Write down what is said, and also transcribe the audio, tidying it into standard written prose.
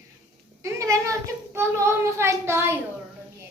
Anne ben azıcık balı olmasaydı daha iyi olurdu diye.